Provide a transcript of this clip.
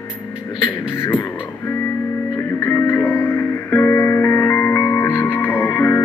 This ain't a funeral, so you can applaud. This is Poe.